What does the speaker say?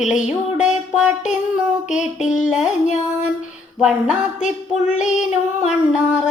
കിളിയുടെ പാട്ടിന്നു കേട്ടില്ല ഞാൻ. വണ്ണാത്തിപ്പുള്ളിനും മണ്ണാറ.